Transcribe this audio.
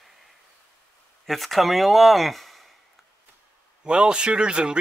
It's coming along. Well, shooters and